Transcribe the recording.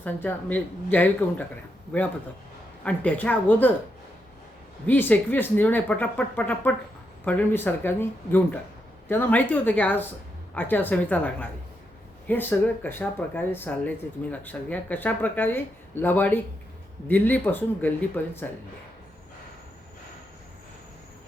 संस्थांच्या म्हणजे जाहीर करून टाकल्या वेळापत्रक. आणि त्याच्या अगोदर 20-21 निर्णय पटापट पटापट फडणवीस सरकारने घेऊन टाकले. त्यांना माहिती होतं की आज आचारसंहिता लागणार आहे. हे सगळं कशा प्रकारे चाललं आहे ते तुम्ही लक्षात घ्या. कशा प्रकारे लबाडी दिल्लीपासून गल्लीपर्यंत चाललेली आहे.